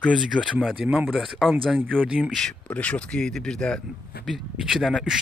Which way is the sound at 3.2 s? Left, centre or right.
Centre.